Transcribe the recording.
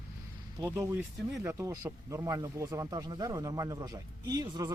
Плодової стіни для того, щоб нормально було завантажене дерево і нормально врожай. І з